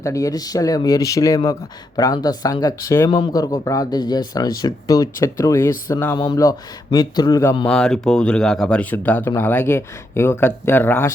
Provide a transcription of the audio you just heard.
తండ్రి యెరూషలేము ప్రాంత సంఘ క్షేమం కొరకు ప్రార్థన చేస్తున్నాను. చుట్టూ శత్రువులు యేసునామంలో మిత్రులుగా మారిపోదురుగాక పరిశుద్ధాత్మ. అలాగే ఈ యొక్క రాష్ట్ర.